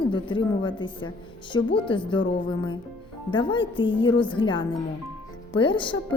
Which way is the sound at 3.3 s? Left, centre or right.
Centre.